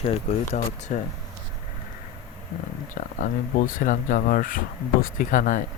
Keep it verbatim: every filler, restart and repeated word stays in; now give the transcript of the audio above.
Share করি, তা হচ্ছে আমি বলছিলাম যে আমার বস্তিখানায়।